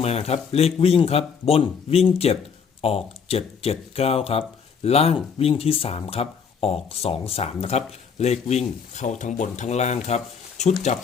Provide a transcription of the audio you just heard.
มาครับเลขวิ่งครับบนวิ่ง 7 ออก 779 ครับ ล่างวิ่งที่ 3 ครับ ออก 2 3 นะครับ เลขวิ่งเข้าทั้งบนทั้งล่างครับ ชุดจับ